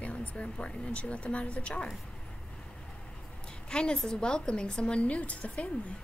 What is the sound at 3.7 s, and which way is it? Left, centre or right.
A woman's voice, centre.